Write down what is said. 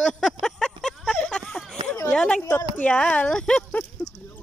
Yan ang tutyal.